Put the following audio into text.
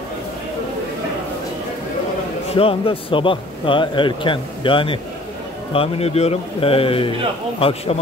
Şu anda sabah daha erken, yani tahmin ediyorum akşama.